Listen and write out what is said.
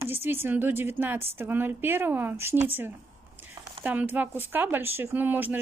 Действительно, до 19.01 шницель. Там два куска больших, но можно